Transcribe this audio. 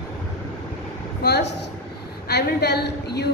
First, I will tell you